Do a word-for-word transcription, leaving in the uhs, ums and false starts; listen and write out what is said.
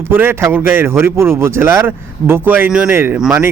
দুপুরে ঠাকুরগাঁয়ের হরিপুর উপজেলার বকুয়া ইউনিয়নের মানিক।